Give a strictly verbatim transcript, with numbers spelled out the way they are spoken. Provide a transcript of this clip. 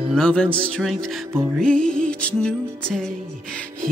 Love and strength for each new day.